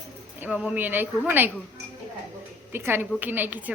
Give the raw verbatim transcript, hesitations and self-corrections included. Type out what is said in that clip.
એમાં મમ્મીએ નાખ્યું, શું નાખ્યું? તીખાની ભૂકી નાખી છે.